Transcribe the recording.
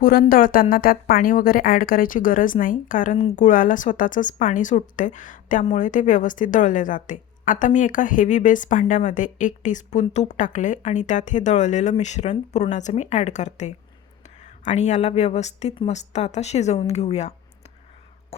पुरण दळताना त्यात पाणी वगैरे ॲड करायची गरज नाही, कारण गुळाला स्वतःचंच पाणी सुटते, त्यामुळे ते व्यवस्थित दळले जाते. आता मी एका हेवी बेस भांड्यामध्ये 1 टीस्पून तूप टाकले आणि त्यात हे दळलेलं मिश्रण पुरणाचं मी ॲड करते आणि याला व्यवस्थित मस्त आता शिजवून घेऊया.